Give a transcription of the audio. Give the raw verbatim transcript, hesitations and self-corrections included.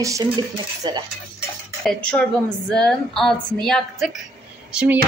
İşlemi bitmek üzere. Evet, çorbamızın altını yaktık. Şimdi